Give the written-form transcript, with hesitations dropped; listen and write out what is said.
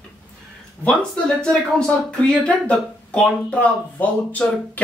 Once the ledger accounts are created, the contra voucher